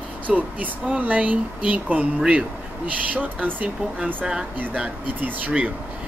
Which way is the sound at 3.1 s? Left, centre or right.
Right.